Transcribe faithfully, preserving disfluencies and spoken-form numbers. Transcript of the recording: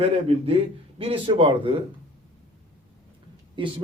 Verebildi. Birisi vardı. İsmi